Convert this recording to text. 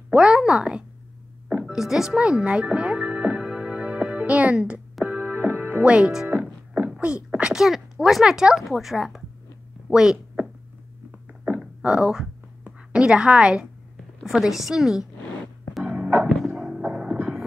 Where am I? Is this my nightmare? And wait, I can't, where's my teleport trap? Wait. Uh-oh. I need to hide before they see me.